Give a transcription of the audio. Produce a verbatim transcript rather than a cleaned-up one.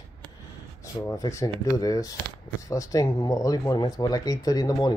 So I'm fixing to do this. It's first thing early morning, it's about like eight thirty in the morning.